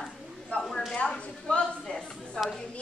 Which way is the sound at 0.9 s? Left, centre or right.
Left.